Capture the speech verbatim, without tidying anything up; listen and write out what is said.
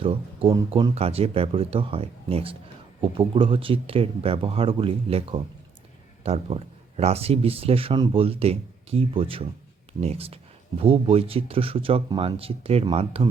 কোন কোন কাজে ব্যবহৃত হয়? নেক্সট, উপগ্রহ চিত্রের ব্যবহারগুলি লেখো। তারপর রাশি বিশ্লেষণ বলতে কী বোঝো? নেক্সট, ভূবৈচিত্র্যসূচক মানচিত্রের মাধ্যমে।